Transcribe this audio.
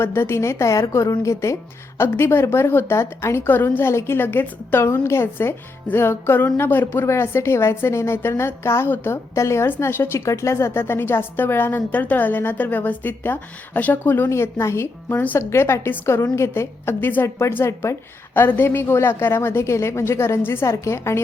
पद्धतीने तयार करून घेते. अगदी भरभर होतात आणि करून झाले की लगेच तळून घ्यायचे. करून ना भरपूर वेळ असे ठेवायचे नाही, नाहीतर ना काय होतं, त्या लेयर्स ना अशा चिकटल्या जातात आणि जास्त वेळानंतर तळले ना तर व्यवस्थित त्या अशा खुलून येत नाही. म्हणून सगळे पॅटीस करून घेते अगदी झटपट झटपट. अर्धे मी गोल आकारामध्ये केले म्हणजे करंजीसारखे आणि.